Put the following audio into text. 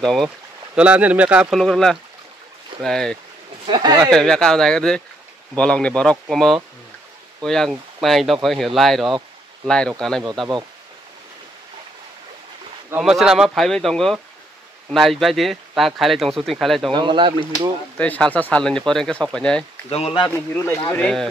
Tongo. Tola nini makeup phunuk rwla. Lai. Makeup nai de bolong ni borok omo. Oyang nai dok he lai rok. Lai rok kanai bo tabok. Omo sinama phaibai tongo. Nai bai di, ta khailai tongo, shooting khailai tongo. Jungle life ni hero. Tei salsa salnwi ni pore hwnkhe sok painai. Jungle life ni hero nai hero.